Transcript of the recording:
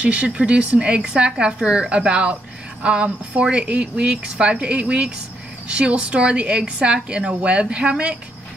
She should produce an egg sac after about 4 to 8 weeks, 5 to 8 weeks. She will store the egg sac in a web hammock.